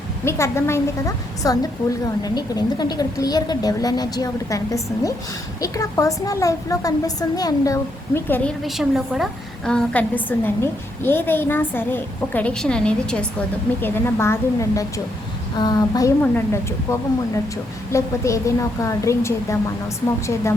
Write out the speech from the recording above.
మీకు అర్థమైంది కదా. సో అందుకు కూల్గా ఉండండి ఇక్కడ, ఎందుకంటే ఇక్కడ క్లియర్గా డెవిల్ ఎనర్జీ ఒకటి కనిపిస్తుంది. ఇక్కడ పర్సనల్ లైఫ్లో కనిపిస్తుంది and me career విషయంలో కూడా కనిపిస్తుందండి. ఏదైనా సరే ఒక అడిక్షన్ అనేది చేసుకోవద్దు. మీకు ఏదైనా బాధ ఉండుండొచ్చు, భయం ఉండుండొచ్చు, కోపం ఉండొచ్చు, లేకపోతే ఏదైనా ఒక డ్రింక్ చేద్దామనో, స్మోక్ చేద్దాం.